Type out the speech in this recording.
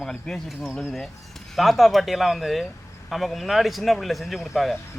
பேசிட்டு இருக்கும் விழுகுது. தாத்தா பாட்டியெல்லாம் வந்து நமக்கு முன்னாடி சின்ன பிள்ளைல செஞ்சு கொடுத்தாங்க.